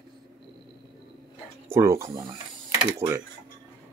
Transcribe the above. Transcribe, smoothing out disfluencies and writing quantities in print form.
これは噛まない。これ。